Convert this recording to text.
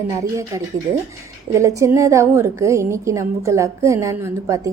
நிறைய கிடைக்குது. இதில் சின்னதாகவும் இருக்குது. இன்றைக்கி நமக்கு லக்கு என்னன்னு வந்து பார்த்திங்கன்னா.